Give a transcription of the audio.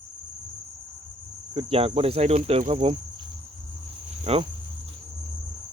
คืออยากบ่ได้ใส่โดนเติมครับผม เอา